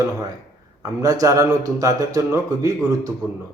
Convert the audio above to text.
হয়। আমরা যারা নতুন তাদের জন্য খুবই গুরুত্বপূর্ণ।